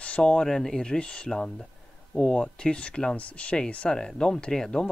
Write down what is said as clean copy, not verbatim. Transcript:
Tsaren i Ryssland och Tysklands kejsare. De tre, de